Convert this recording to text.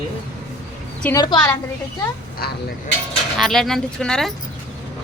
చిన్నోడు పాలు ఎంత లీటర్ ఇచ్చా? 6 లీటర్. 6 లీటర్ ఎంత ఇచ్చుకున్నారా?